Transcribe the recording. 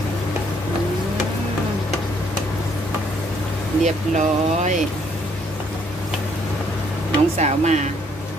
เรียบร้อย น้องสาวมา